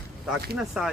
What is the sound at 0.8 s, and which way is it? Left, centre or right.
Speech, centre.